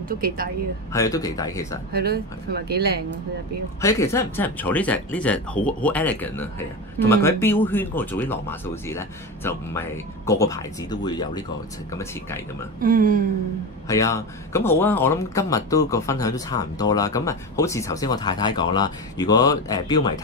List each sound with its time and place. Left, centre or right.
0.9 s speech: centre
1.9 s speech: right
3.8 s speech: centre
12.8 s speech: right
13.8 s speech: centre